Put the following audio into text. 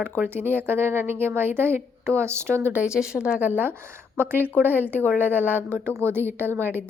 ಮಾಡ್ಕೊಳ್ತೀನಿ. ಯಾಕಂದರೆ ನನಗೆ ಮೈದಾ ಹಿಟ್ಟು ಅಷ್ಟೊಂದು ಡೈಜೆಷನ್ ಆಗಲ್ಲ, ಮಕ್ಳಿಗೆ ಕೂಡ ಹೆಲ್ತಿಗೆ ಒಳ್ಳೇದಲ್ಲ ಅಂದ್ಬಿಟ್ಟು ಗೋಧಿ ಹಿಟ್ಟಲ್ಲಿ ಮಾಡಿದ್ದೆ.